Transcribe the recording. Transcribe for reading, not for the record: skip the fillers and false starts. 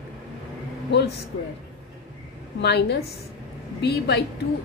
whole square minus b by 2.